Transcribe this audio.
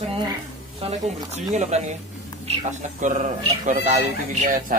Sing sale ku ngreji lho, Pren iki. Pas negor kayu iki wingi.